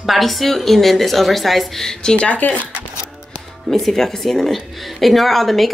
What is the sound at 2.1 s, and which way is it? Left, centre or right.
Speech, left.